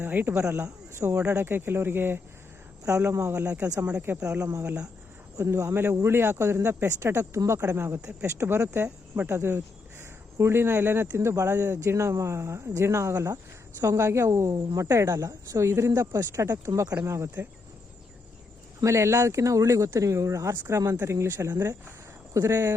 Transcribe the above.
Height ಬರಲ್ಲ. So ಓಡಾಡೋಕ್ಕೆ ಕೆಲವರಿಗೆ problem ಆಗೋಲ್ಲ, ಕೆಲಸ ಮಾಡೋಕ್ಕೆ ಪ್ರಾಬ್ಲಮ್ ಆಗೋಲ್ಲ ಒಂದು. ಆಮೇಲೆ ಹುರುಳಿ ಹಾಕೋದ್ರಿಂದ ಪೆಸ್ಟ್ ಅಟ್ಯಾಕ್ ತುಂಬ ಕಡಿಮೆ ಆಗುತ್ತೆ. ಪೆಸ್ಟ್ ಬರುತ್ತೆ, ಬಟ್ ಅದು ಹುರುಳಿನ ಎಲೆನ ತಿಂದು ಭಾಳ ಜೀರ್ಣ ಆಗೋಲ್ಲ. ಸೊ ಹಂಗಾಗಿ ಅವು ಮೊಟ್ಟೆ ಇಡಲ್ಲ. ಸೊ ಇದರಿಂದ ಪೆಸ್ಟ್ ಅಟ್ಯಾಕ್ ತುಂಬ ಕಡಿಮೆ ಆಗುತ್ತೆ. ಆಮೇಲೆ ಎಲ್ಲದಕ್ಕಿಂತ ಹುರುಳಿ ಗೊತ್ತು ನೀವು, ಹಾರ್ಸ್ ಗ್ರಾಮ್ ಅಂತಾರೆ ಇಂಗ್ಲೀಷಲ್ಲಿ. ಅಂದರೆ ಕುದುರೆ.